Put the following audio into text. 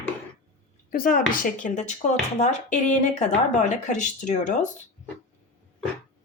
Güzel bir şekilde çikolatalar eriyene kadar böyle karıştırıyoruz.